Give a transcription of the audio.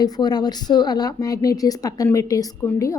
4 hours అలా magnet చేసి పక్కన పెట్టేసుకోండి.